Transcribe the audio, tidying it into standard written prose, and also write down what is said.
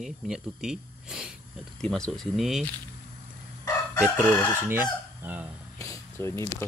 Minyak tuti. Minyak tuti masuk sini. Petrol masuk sini ya. So ini because.